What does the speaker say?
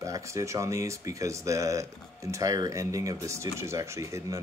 Backstitch on these because the entire ending of the stitch is actually hidden